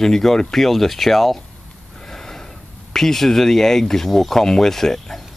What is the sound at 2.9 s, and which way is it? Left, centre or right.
Speech, centre.